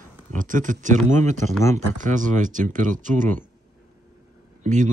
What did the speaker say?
Вот этот термометр нам показывает температуру минус.